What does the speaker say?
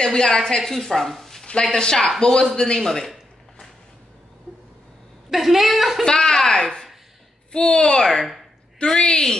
That we got our tattoos from? Like the shop. What was the name of it? The name of 5, 4, 3.